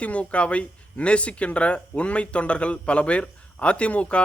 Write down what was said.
அதிமுகவை நேசிக்கின்ற உண்மை தொண்டர்கள் பல பேர் அதிமுக.